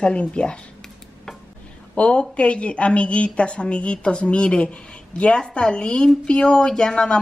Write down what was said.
A limpiar. Ok, amiguitas, amiguitos, mire, ya está limpio, ya nada.